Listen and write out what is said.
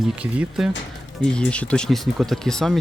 Квіти. І є ще точнісінько такі самі.